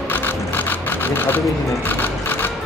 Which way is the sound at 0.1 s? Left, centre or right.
Left.